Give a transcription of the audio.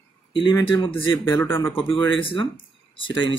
এলিমেন্টের মধ্যে যে ভ্যালুটা আমরা কপি করে রেখেছিলাম সেটা।